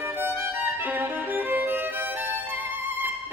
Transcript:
(no speech)